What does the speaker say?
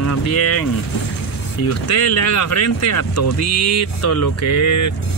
Bien. Y usted le haga frente a todito lo que es.